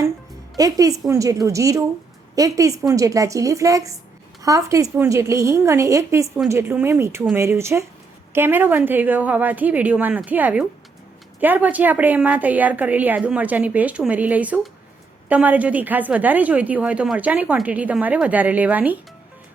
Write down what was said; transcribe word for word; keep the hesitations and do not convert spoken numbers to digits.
એક ટીસ્પૂન જેટલું જીરું, એક ટીસ્પૂન જેટલા chilli flakes, half teaspoon જેટલી હિંગ અને એક ટીસ્પૂન જેટલું મેં મીઠું ઉમેર્યું છે. કેમેરો બંધ થઈ ગયો હોવાથી વિડીયોમાં નથી આવ્યું. ત્યાર પછી આપણે એમાં તૈયાર કરેલી આદુ મરચાંની પેસ્ટ ઉમેરી લઈશું. તમારે જો તીખાસ વધારે જોઈતી હોય તો મરચાંની ક્વોન્ટિટી તમારે વધારે લેવાની.